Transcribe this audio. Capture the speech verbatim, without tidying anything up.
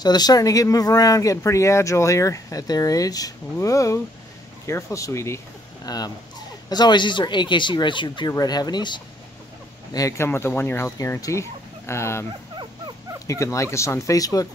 So they're starting to get move around, getting pretty agile here at their age. Whoa. Careful, sweetie. Um, as always, these are A K C registered purebred Havanese. They had come with a one-year health guarantee. Um, you can like us on Facebook.